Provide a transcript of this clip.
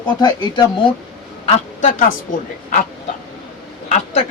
কথা, এটা মোট 8টা কাজ করবে, আটটা।